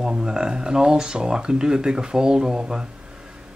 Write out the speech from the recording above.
Along there, and also I can do a bigger fold over.